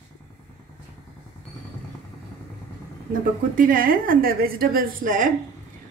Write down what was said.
நம்ம குத்தின அந்த வெஜிடபிள்ஸில்.